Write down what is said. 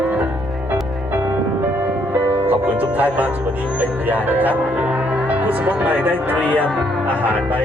ขอบคุณทุกท่านมากที่วันนี้เป็นพยานนะครับ คู่สมรสใหม่ได้เตรียมอาหารไว้